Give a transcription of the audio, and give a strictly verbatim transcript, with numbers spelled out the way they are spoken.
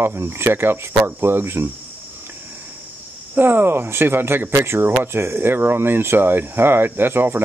Off and check out the spark plugs and oh, see if I can take a picture of what's ever on the inside. All right, that's all for now.